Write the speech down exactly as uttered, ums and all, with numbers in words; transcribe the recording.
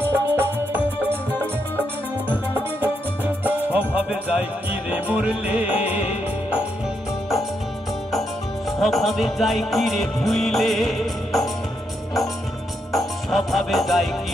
স্বভাবে যায় কি রে মরলে, স্বভাবে যায় কি রে ধুইলে, স্বভাবে যায় কি।